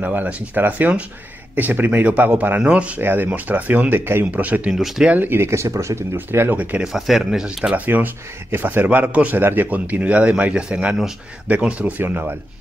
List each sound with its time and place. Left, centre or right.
0.0 s a man's voice: right
2.6 s a man's voice: centre
3.0 s speech: right
4.3 s a man's voice: right
4.7 s speech: centre
5.2 s speech: right
5.5 s speech: right
6.1 s speech: right
6.5 s a man's voice: right
6.8 s speech: centre
7.7 s a man's voice: right
12.0 s speech: right